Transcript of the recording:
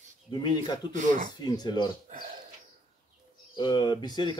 Duminica tuturor Sfinților. Biserica